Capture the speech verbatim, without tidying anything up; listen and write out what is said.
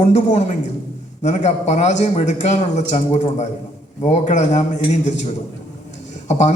കൊണ്ടുപോകണമെങ്കിൽ നിനക്ക് ആ പരാജയം എടുക്കാനുള്ള ചങ്കൂറ്റം ഉണ്ടായിരിക്കണം. ഓക്കെടാ, ഞാൻ ഇനിയും തിരിച്ചു വരും. അപ്പം.